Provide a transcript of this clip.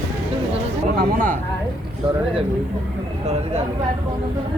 নামো না, ডরালি যাবে, ডরালি যাবে।